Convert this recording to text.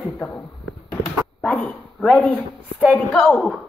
Fütterung. Buddy, ready, steady, go!